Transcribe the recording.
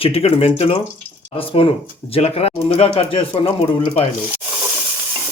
చిటికెడు మెంతులు, అర స్పూను జీలకర్ర, ముందుగా కట్ చేసుకున్న 3 ఉల్లిపాయలు.